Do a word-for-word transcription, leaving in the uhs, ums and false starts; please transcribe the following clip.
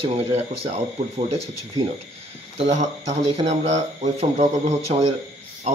এবং এটার অ্যাক্রসে output voltage হচ্ছে ভি নট। তাহলে তাহলে এখানে আমরা ওয়েভফর্ম ড্র করবো হচ্ছে আমাদের।